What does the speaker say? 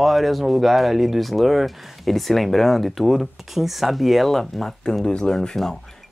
No lugar ali do Slur, ele se lembrando e tudo. Quem sabe ela matando o Slur no final.